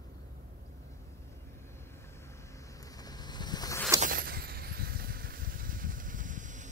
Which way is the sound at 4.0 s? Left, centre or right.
Right.